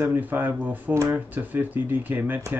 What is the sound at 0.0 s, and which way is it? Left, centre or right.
Speech, right.